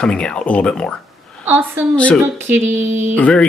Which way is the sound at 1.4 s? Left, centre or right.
Centre.